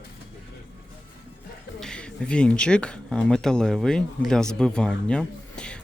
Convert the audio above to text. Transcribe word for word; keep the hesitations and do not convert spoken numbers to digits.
Вінчик металевий для збивання.